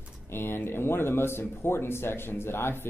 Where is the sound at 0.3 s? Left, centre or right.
Left.